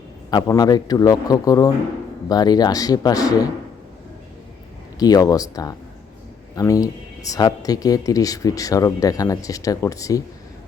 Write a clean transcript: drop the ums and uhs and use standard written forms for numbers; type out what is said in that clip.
আপনারা একটু লক্ষ্য করুন বাড়ির আশেপাশে কি অবস্থা। আমি ছাদ থেকে 30 ফিট সড়ক দেখানোর চেষ্টা করছি।